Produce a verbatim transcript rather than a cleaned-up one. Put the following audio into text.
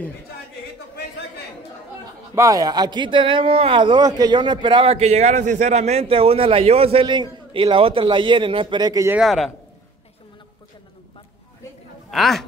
Vaya, aquí tenemos a dos que yo no esperaba que llegaran sinceramente. Una es la Jocelyn y la otra es la Jenny. No esperé que llegara. Ah.